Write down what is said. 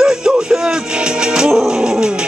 Boom!